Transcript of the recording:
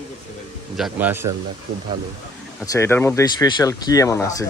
যাক মাশাআল্লাহ, খুব ভালো। আচ্ছা, এটার মধ্যে স্পেশাল কি এমন আছে?